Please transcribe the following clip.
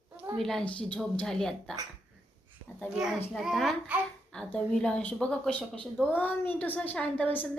विलांशची झोप झाली आता. आता विलांशला आता विलांश बघा कसं कसं 2 मिनिटं सुद्धा शांत बसत.